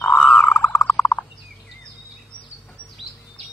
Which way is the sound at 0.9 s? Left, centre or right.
Centre.